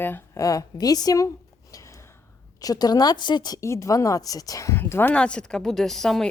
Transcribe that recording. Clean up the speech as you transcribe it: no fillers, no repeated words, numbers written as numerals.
8, 14 і 12. 12 буде самий.